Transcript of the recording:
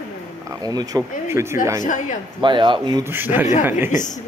Onu çok kötü yani. Bayağı unutmuşlar yani.